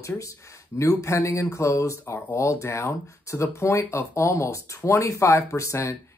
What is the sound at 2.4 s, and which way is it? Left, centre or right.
Speech, left.